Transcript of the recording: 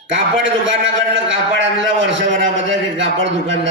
कापड दुकानाकडनं कापड आणलं वर्षभरामध्ये की कापड दुकानदार.